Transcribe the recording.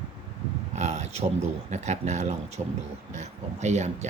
ชมดูนะครับนะลองชมดูนะผมพยายามจะ